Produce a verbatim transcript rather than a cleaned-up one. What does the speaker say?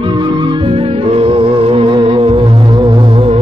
(no speech)